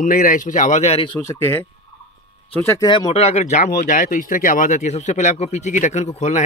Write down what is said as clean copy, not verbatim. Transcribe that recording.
नहीं रहा है, इसमें से आवाज़ें आ रही है, सुन सकते हैं। मोटर अगर जाम हो जाए तो इस तरह की आवाज़ आती है। सबसे पहले आपको पीछे की ढक्कन को खोलना है।